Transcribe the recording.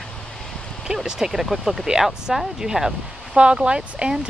Okay, we're just taking a quick look at the outside. You have fog lights and